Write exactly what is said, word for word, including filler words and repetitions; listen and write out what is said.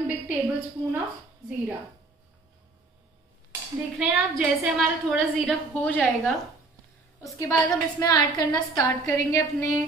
Big table spoon of ज़ीरा। देख रहे हैं आप, जैसे हमारा थोड़ा ज़ीरा हो जाएगा उसके बाद हम इसमें ऐड करना स्टार्ट करेंगे अपने।